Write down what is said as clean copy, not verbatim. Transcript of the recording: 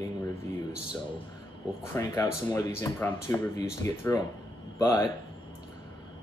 Reviews. So we'll crank out some more of these impromptu reviews to get through them. But